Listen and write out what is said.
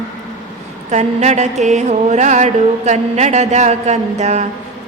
ಕನ್ನಡಕ್ಕೆ ಹೋರಾಡು ಕನ್ನಡದ ಕಂದ.